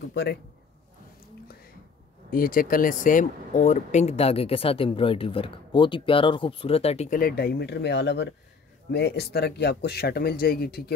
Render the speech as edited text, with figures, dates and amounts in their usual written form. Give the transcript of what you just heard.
ऊपर है, ये चेक कर लें, सेम और पिंक धागे के साथ एम्ब्रॉयडरी वर्क, बहुत ही प्यारा और खूबसूरत आर्टिकल है। 2.5 मीटर में ऑल ओवर में इस तरह की आपको शर्ट मिल जाएगी, ठीक है।